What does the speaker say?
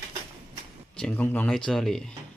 监控装在这里。